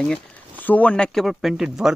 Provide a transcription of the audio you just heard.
Sober नेक के ऊपर printed work.